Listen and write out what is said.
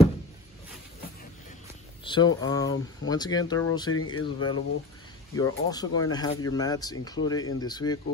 So once again, third row seating is available. You are also going to have your mats included in this vehicle.